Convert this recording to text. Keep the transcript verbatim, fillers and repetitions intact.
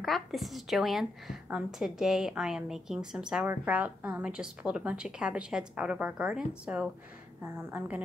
Craft. This is Joanne. Um, today I am making some sauerkraut. Um, I just pulled a bunch of cabbage heads out of our garden, so um, I'm gonna